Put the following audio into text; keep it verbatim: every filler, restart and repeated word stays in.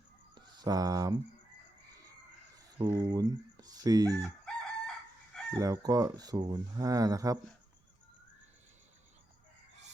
สาม ศูนย์ สี่ แล้วก็ศูนย์ ห้า นะครับ